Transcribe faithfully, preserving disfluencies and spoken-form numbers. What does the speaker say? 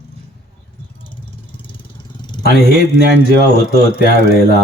आणि हे ज्ञान जेव्हा होतं त्यावेळेला.